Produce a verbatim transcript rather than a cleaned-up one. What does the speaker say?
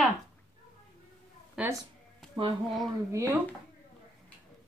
Yeah, that's my whole review.